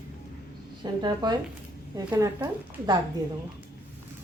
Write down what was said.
Centre point, এখানে একটা দাগ দিয়ে দেবো।